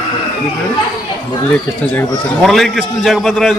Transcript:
Muralikrishna Jagapathi. Muralikrishna Jagapathiraju.